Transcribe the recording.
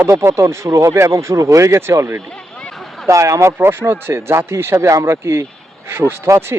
অধপতন শুরু হবে এবং শুরু হয়ে গেছে অলরেডি। তাই আমার প্রশ্ন হচ্ছে, জাতি হিসাবে আমরা কি সুস্থ আছি?